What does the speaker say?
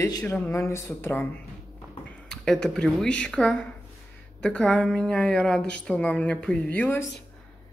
Вечером, но не с утра. Это привычка такая у меня. Я рада, что она у меня появилась.